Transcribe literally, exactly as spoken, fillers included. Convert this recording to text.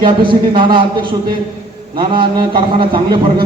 Capacity नाना अध्यक्ष होते. नाना कारखाना चांगल्या प्रकारे.